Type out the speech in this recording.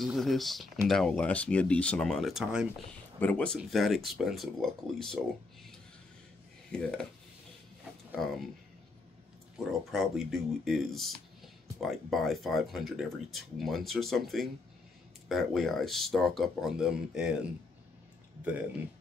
Of this, and that will last me a decent amount of time, but it wasn't that expensive, luckily. So yeah, what I'll probably do is like buy 500 every 2 months or something. That way I stock up on them and then